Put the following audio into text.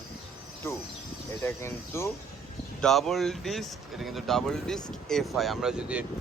2। এটা কিন্তু double disc, এটা কিন্তু double disc FI. আমরা যদি